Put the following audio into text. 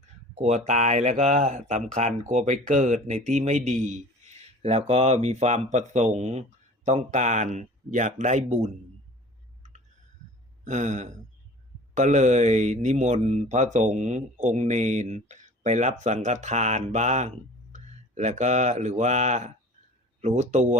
กลัวตายแล้วก็สำคัญกลัวไปเกิดในที่ไม่ดี แล้วก็มีความประสงค์ต้องการอยากได้บุญ ก็เลยนิมนต์พระสงฆ์องค์เณรไปรับสังฆทานบ้าง แล้วก็หรือว่า รู้ตัว